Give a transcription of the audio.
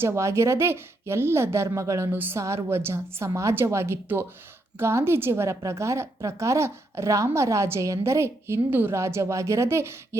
ರಾಜ್ಯವಾಗಿರದೆ ಎಲ್ಲ ಧರ್ಮಗಳನ್ನು ಸಾರುವ ಸಮಾಜವಾಗಿತ್ತು. ಗಾಂಧೀಜಿಯವರ ಪ್ರಕಾರ ರಾಮರಾಜ್ಯ ಎಂದರೆ ಹಿಂದೂ ರಾಜ್ಯವಾಗಿರದೆ.